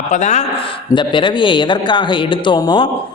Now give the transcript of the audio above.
அப்போ தான் இந்த பிறவியை எதற்காக எடுத்தோமோ